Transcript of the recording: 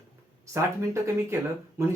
60 मिनिटं कमी केलं म्हणजे.